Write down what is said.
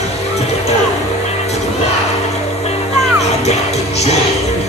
To the O, to the Y. I got the joy.